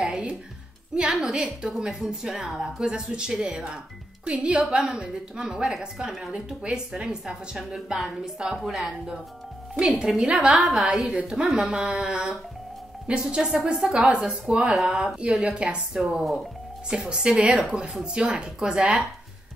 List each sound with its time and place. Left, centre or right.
0.0 s music: centre
1.1 s a woman's voice: centre
9.8 s a woman's voice: centre
10.9 s a woman's voice: centre